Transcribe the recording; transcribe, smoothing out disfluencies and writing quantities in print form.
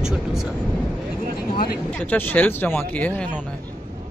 छोटू सा। अच्छा, शेल्स जमा किए हैं इन्होंने।